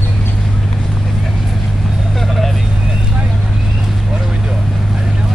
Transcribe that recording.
What are we doing?